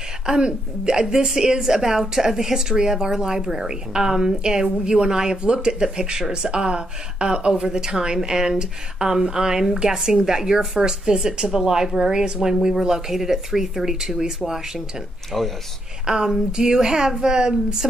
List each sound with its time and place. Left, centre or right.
0.3 s speech: right
15.3 s speech: centre
16.1 s speech: right